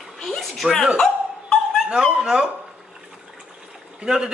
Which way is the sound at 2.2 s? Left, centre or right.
Centre.